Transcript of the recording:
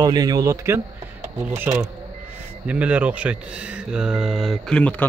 Управление болот экен. Бул ошо немелер окшойт, климат.